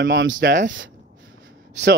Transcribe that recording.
My mom's death. So.